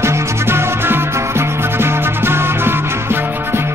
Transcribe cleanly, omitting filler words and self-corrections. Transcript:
(no speech)